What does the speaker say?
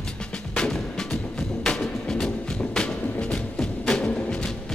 (no speech)